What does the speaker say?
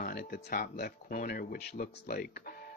At the top left corner, which looks like